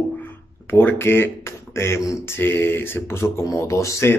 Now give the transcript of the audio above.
porque se puso como 2-0.